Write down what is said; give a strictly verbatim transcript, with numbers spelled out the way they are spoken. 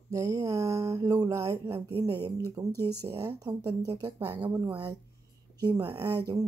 Để uh, lưu lại làm kỷ niệm và cũng chia sẻ thông tin cho các bạn ở bên ngoài khi mà ai chuẩn.